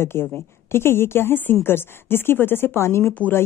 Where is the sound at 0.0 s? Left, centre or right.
Left.